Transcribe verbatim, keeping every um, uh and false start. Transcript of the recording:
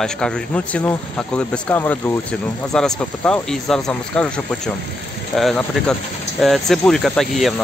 Кажуть одну ціну, а коли без камери — другу ціну. А зараз попитав і зараз вам розкажу, що по чому. Е, наприклад, е, цибулька так і є в нас.